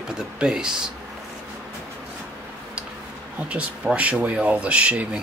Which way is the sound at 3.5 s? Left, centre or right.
Centre.